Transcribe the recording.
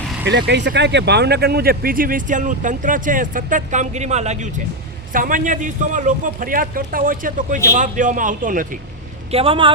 એટલે કહી શકાય કે ભાવનગરનું જે પીજીવીસીએલનું તંત્ર છે એ સતત કામગીરીમાં લાગ્યું છે. સામાન્ય દિવસોમાં લોકો ફરિયાદ કરતા હોય છે તો કોઈ જવાબ દેવામાં આવતો નથી. કહેવામાં.